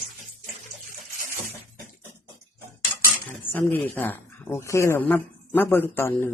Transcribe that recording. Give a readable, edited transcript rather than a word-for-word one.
ส่ำนี้ก็โอเคแล้ว มาเบิ่งตอนนึ่ง